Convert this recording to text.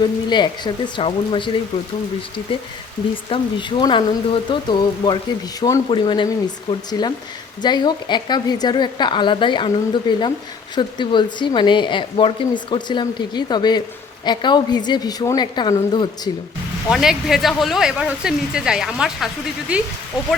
মিলে একসাথে শ্রাবণ মাসের এই প্রথম বৃষ্টিতে ভিজতাম, ভীষণ আনন্দ হতো। তো বরকে ভীষণ পরিমাণে আমি মিস করছিলাম। যাই হোক, একা ভেজারও একটা আলাদাই আনন্দ পেলাম, সত্যি বলছি। মানে বরকে মিস করছিলাম ঠিকই, তবে একাও ভিজে ভীষণ একটা আনন্দ হচ্ছিল। অনেক ভেজা হলো, এবার হচ্ছে নিচে যাই। আমার শাশুড়ি যদি ওপরে